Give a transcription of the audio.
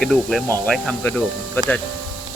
กระดูกเลยหมอไว้ทำกระดูกก็จะ